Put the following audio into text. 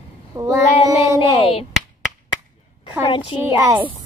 Lemonade. Crunchy ice.